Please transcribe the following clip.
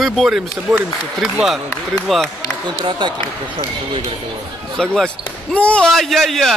Мы боремся, боремся. 3-2, 3-2. На контратаке такой шанс выиграть его. Согласен. Ну, ай-яй-яй.